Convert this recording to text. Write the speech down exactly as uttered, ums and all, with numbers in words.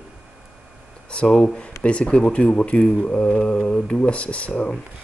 So basically what you what you uh, do is, is um,